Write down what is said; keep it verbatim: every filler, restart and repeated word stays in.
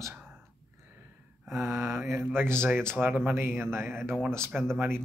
Uh, and like I say, it's a lot of money, and I, I don't want to spend the money.